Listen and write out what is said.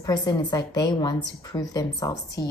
Person is like they want to prove themselves to